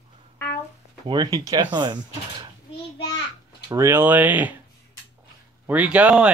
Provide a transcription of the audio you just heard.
Ow. Where are you going? Be back. Really? Where are you going?